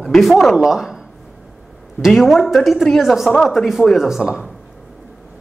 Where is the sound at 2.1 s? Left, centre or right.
Centre.